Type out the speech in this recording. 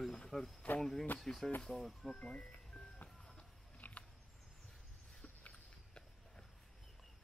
Her phone rings, she says, "Oh, it's not mine."